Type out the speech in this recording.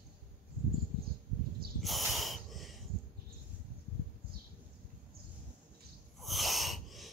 (no speech)